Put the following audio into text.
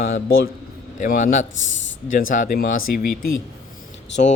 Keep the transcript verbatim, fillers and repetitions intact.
Bolt, yung mga nuts dyan sa ating mga C V T. So,